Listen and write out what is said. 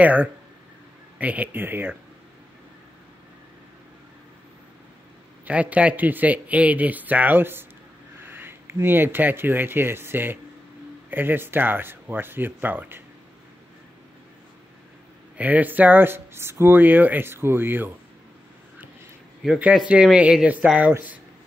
Here, I hit you here. That tattoo say AJ Styles. Need a tattoo right here say AJ Styles, what's your about? AJ Styles, screw you and screw you. You can see me, AJ Styles.